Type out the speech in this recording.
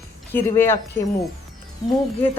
हिरवे अख्खे मूग. मूग घेत.